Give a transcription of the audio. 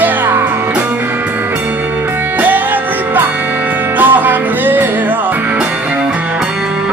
Everybody know I'm here.